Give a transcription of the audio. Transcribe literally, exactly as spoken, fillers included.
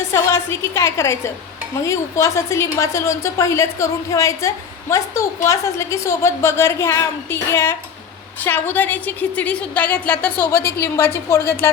सवय असली की काय करायचं, मग ही उपवासाचं लिंबाचं लोणचं पहिलंच करून ठेवायचं. मस्त उपवास असलं की सोबत बगर घ्या, आमटी घ्या, साबुदाण्याची खिचडीसुद्धा घेतला तर सोबत एक लिंबाची फोड घेतला.